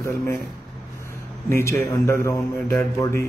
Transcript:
में नीचे अंडरग्राउंड में डेड बॉडी।